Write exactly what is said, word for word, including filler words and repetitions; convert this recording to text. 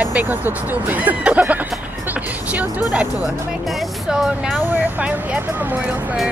And make us look stupid. She'll do that to us. Alright guys, so now we're finally at the memorial for